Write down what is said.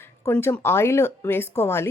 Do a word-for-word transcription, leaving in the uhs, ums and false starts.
కొంచెం ఆయిల్ వేసుకోవాలి.